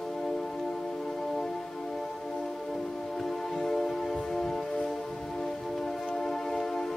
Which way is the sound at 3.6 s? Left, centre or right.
Centre.